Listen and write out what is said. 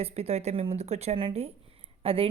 రెసిపీతో అయితే మేము ముందుకు వచ్చానండి. అదే.